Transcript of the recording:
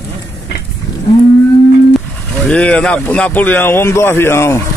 E Napoleão, homem do avião.